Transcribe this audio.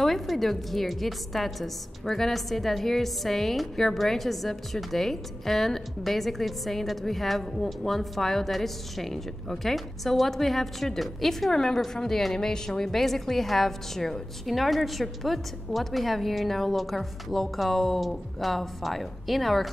So if we do here git status, we're gonna see that here is saying your branch is up to date, and basically it's saying that we have one file that is changed, okay? So what we have to do, if you remember from the animation, we basically have to, in order to put what we have here in our local file in our